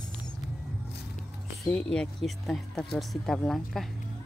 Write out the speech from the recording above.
Sí, y aquí está esta florcita blanca.